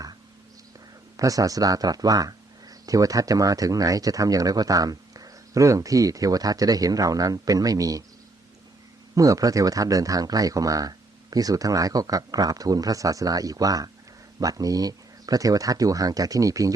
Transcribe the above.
พระศาสดาตรัสว่า เทวทัตจะมาถึงไหนจะทำอย่างไรก็ตาม เรื่องที่เทวทัตจะได้เห็นเรานั้นเป็นไม่มี เมื่อพระเทวทัตเดินทางใกล้เข้ามาภิกษุทั้งหลายก็กราบทูลพระศาสดาอีกว่า บัดนี้พระเทวทัตอยู่ห่างจากที่นี่เพียง